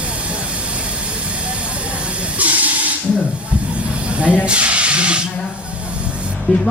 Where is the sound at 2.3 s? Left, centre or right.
Right.